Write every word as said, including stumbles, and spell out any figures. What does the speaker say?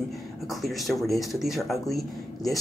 A clear silver disc. So these are ugly discs.